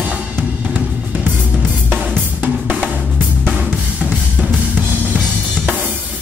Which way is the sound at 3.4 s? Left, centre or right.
Centre.